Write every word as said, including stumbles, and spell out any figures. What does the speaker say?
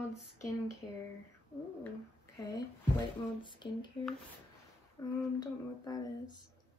Skincare. Ooh, okay. Light mode skincare. Um, don't know what that is.